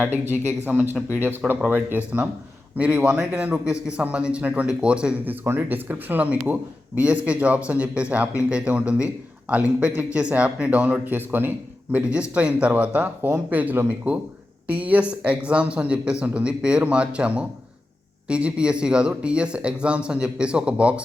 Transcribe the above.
Static జీకేకి సంబంధించిన PDFs కూడా provide చేస్తున్నాం. మీరు ఈ 199 రూపీస్కి సంబంధించినటువంటి కోర్స్ అయితే తీసుకోండి. డిస్క్రిప్షన్లో మీకు బీఎస్కే జాబ్స్ అని చెప్పేసి యాప్ లింక్ అయితే ఉంటుంది. ఆ లింక్పై క్లిక్ చేసి యాప్ని డౌన్లోడ్ చేసుకొని మీరు రిజిస్టర్ అయిన తర్వాత హోమ్ పేజ్లో మీకు టీఎస్ ఎగ్జామ్స్ అని చెప్పేసి ఉంటుంది. పేరు మార్చాము, టీజీపీఎస్సీ కాదు, టీఎస్ ఎగ్జామ్స్ అని చెప్పేసి ఒక బాక్స్.